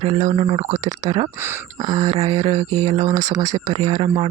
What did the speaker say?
ಎಲ್ಲವನ್ನು ನೋಡ್ಕೊತಿರ್ತಾರೆ. ರಾಯರಿಗೆ ಎಲ್ಲವನ್ನು ಸಮಸ್ಯೆ ಪರಿಹಾರ.